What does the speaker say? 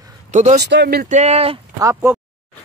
तो दोस्तों मिलते हैं आपको।